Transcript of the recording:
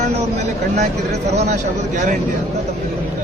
ಅವ್ರ ಮೇಲೆ ಕಣ್ಣು ಹಾಕಿದ್ರೆ ಸರ್ವನಾಶ ಆಗೋದು ಗ್ಯಾರಂಟಿ ಅಂತ ತಮ್ಮ.